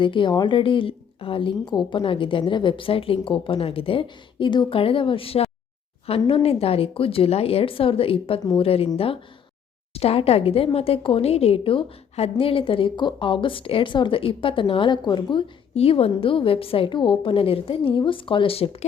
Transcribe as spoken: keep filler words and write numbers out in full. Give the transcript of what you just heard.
ಇದಕ್ಕೆ already link open ಆಗಿದೆ, ಅಂದರೆ website link open ಆಗಿದೆ. ಇದು ಕಳೆದ ವರ್ಷ ಹನ್ನೊಂದನೇ ತಾರೀಕು ಜುಲೈ ಎರಡು ಸಾವಿರದ ಇಪ್ಪತ್ತ್ಮೂರರಿಂದ ಸ್ಟಾರ್ಟ್ ಆಗಿದೆ ಮತ್ತು ಕೊನೆ ಡೇಟು ಹದಿನೇಳನೇ ತಾರೀಕು ಆಗಸ್ಟ್ ಎರಡು ಸಾವಿರದ ಇಪ್ಪತ್ತ ನಾಲ್ಕುವರೆಗೂ ಈ ಒಂದು ವೆಬ್ಸೈಟು ಓಪನಲ್ಲಿರುತ್ತೆ. ನೀವು ಸ್ಕಾಲರ್ಶಿಪ್ಗೆ.